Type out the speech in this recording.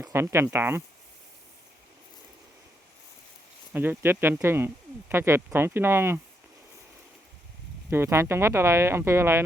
ขอนแก่น3อายุ7 เดือนครึ่ง ถ้าเกิดของพี่น้อง อยู่ทางจังหวัดอะไรอำเภออะไร